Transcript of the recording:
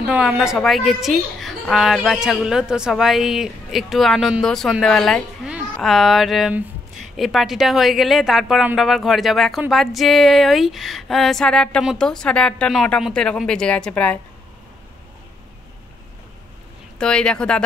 আমরা সবাই গেছি আর বাচ্চাগুলো তো সবাই একটু আনন্দ সন্ধ্যাবেলায়। আর এই পার্টিটা হয়ে গেলে তারপর আমরা আবার ঘরে যাবো। এখন বাজছে ওই 8:30 মতো, 8:30 9টা মতো এরকম বেজে গেছে প্রায়। তো এই দেখো দাদা।